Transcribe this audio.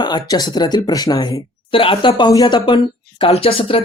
आजच्या सत्रातील प्रश्न आहे. तर आता पाहूयात आपण कालच्या सत्रात.